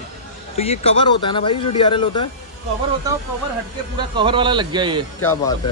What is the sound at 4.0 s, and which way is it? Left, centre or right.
A man's voice, centre.